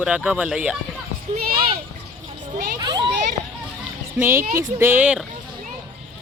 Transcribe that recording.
ಉರಗವಲಯ. Snake is there. Snake is there.